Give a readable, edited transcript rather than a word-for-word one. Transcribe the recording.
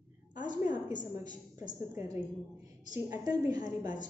आज मैं आपके समक्ष प्रस्तुत कर रही हूँ श्री अटल बिहारी वाजपेयी।